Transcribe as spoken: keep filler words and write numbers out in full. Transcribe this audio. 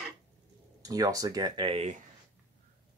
You also get a